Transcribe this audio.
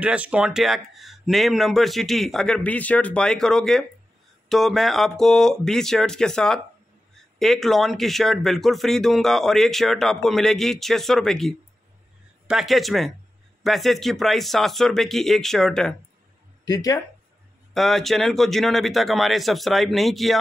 Address, contact, name, number, city. अगर 20 shirts bye करोगे तो मैं आपको 20 शर्ट्स के साथ एक लॉन की शर्ट बिल्कुल फ्री दूंगा और एक शर्ट आपको मिलेगी 600 रुपये की पैकेज में। वैसे इसकी प्राइस 700 रुपये की एक शर्ट है, ठीक है। चैनल को जिन्होंने अभी तक हमारे सब्सक्राइब नहीं किया।